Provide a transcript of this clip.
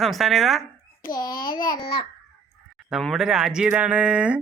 സംസ്ഥാനം ഏതാ? കേരളം. നമ്മുടെ രാജ്യം ഏതാണ്?